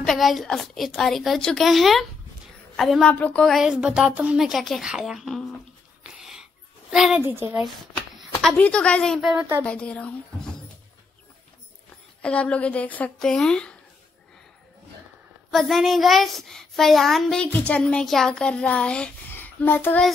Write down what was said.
पे गाइस इफ्तारी कर चुके हैं। अभी मैं आप लोग को गाइस बताता हूँ मैं क्या क्या खाया हूँ। रहने दीजिए गाइस, अभी तो गाइस यहीं पे मैं तब दे रहा हूँ। आप लोग ये देख सकते हैं। पता नहीं गाइस फैजान भी किचन में क्या कर रहा है। मैं तो गाइस।